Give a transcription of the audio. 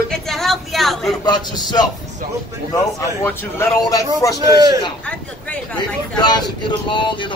It's a healthy outlet. Feel good about yourself. You know, I want you to let all that frustration out. I feel great about Maybe you myself. guys will get along in a